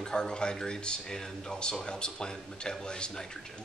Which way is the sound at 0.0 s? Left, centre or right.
Centre.